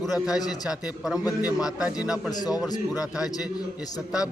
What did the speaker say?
પૂરા થાય છે, સાથે પરમ વંદ્ય માતાજીના પણ 100 વર્ષ પૂરા થાય છે. એ શતાબ્દી.